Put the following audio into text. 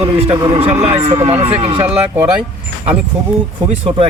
20টা গরু ইনশাল্লাহ এই ছোটো মানুষের ইনশাল্লাহ করাই। আমি খুবই ছোট।